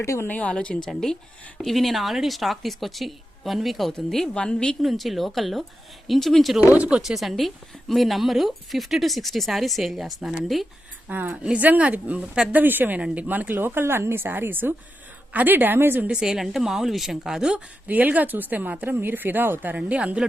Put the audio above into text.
ఉన్నాయో ఆలోచించండి. ఇవి నేను ఆల్రెడీ స్టాక్ తీసుకొచ్చి వన్ వీక్ అవుతుంది. వన్ వీక్ నుంచి లోకల్లో ఇంచుమించు రోజుకు వచ్చేసండి మీ number 50 to 60 saris sale చేస్తున్నానండి. నిజంగా అది పెద్ద విషయమేనండి. మనకి లోకల్లో అన్ని శారీస్ అది డ్యామేజ్ ఉండి సేల్ అంటే మామూలు విషయం కాదు. రియల్గా చూస్తే మాత్రం మీరు ఫిదా అవుతారండి. అందులో.